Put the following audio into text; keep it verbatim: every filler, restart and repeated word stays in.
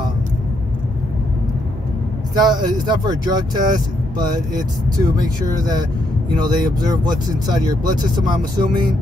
It's not, it's not for a drug test, but it's to make sure that, you know, they observe what's inside your blood system, I'm assuming.